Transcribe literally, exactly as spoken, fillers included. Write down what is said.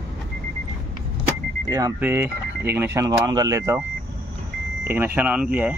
तो यहाँ पे इग्निशन को ऑन कर लेता हूँ। इग्निशन ऑन किया है।